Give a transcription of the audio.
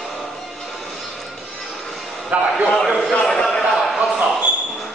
Dawaj, już, już, dawaj, dawaj, dawaj, mocno.